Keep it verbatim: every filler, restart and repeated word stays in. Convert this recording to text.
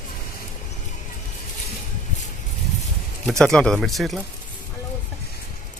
మిర్చి అట్లా ఉంటుందా? మిర్చి ఇట్లా? అలా.